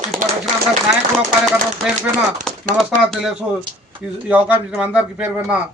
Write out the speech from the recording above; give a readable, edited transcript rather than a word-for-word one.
ఇప్పుడు వచ్చిన అందరి నాయకులు, కార్యకర్తలు పేరు పైన నమస్కారాలు తెలియజేస్తూ ఈ అవకాశం ఇచ్చిన అందరికీ పేరు పైన.